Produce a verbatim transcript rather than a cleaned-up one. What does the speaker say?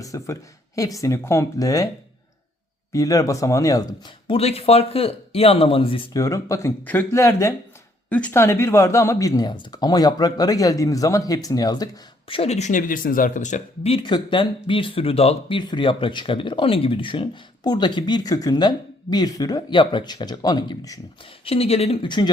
sıfır. Hepsini komple birler basamağını yazdım. Buradaki farkı iyi anlamanızı istiyorum. Bakın köklerde üç tane bir vardı ama birini yazdık. Ama yapraklara geldiğimiz zaman hepsini yazdık. Şöyle düşünebilirsiniz arkadaşlar. Bir kökten bir sürü dal, bir sürü yaprak çıkabilir. Onun gibi düşünün. Buradaki bir kökünden bir sürü yaprak çıkacak. Onun gibi düşünün. Şimdi gelelim üçüncü.